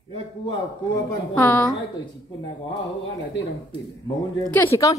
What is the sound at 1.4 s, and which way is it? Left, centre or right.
Speech, centre.